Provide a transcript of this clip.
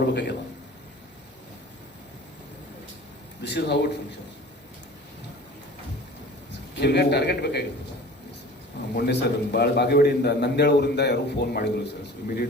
ಮಾಡ್ಬೇಕಾಗ್ಯದ. This is how it functions. Target ಬೇಕಾಗಿತ್ತು. ಮೊನ್ನೆ sir, ಬಾಗೇವಾಡಿಯಿಂದ, ನಂದ್ಯಾಳ ಊರಿಂದ ಯಾರೋ ಫೋನ್ ಮಾಡಿದ್ರು ಸರ್, ಇಮಿಡಿಯೇಟ್.